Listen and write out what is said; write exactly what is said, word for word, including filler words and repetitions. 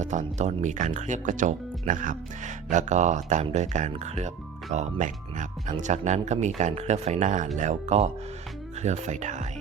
ตอนต้นมีการเคลือบกระจกนะครับ แล้วก็ตามด้วยการเคลือบล้อแม็กนะครับ หลังจากนั้นก็มีการเคลือบไฟหน้าแล้วก็ เคลือบไฟท้าย